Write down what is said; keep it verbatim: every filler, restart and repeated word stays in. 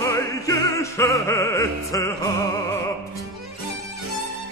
Reiche Schätze habt.